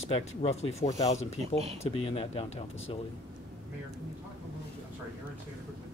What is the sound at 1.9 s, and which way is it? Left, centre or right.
Speech, left.